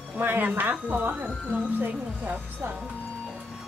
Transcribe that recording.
ម៉ែអាណាពណ៌ខាងក្នុងផ្សេងខាងក្រៅផ្សេង។